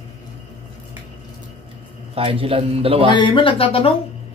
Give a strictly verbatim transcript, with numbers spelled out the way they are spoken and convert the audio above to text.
Kain sila ng dalawa. Mga Yemen, nagtatanong.